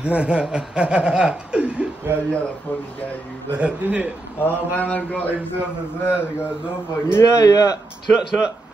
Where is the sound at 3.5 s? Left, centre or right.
Right.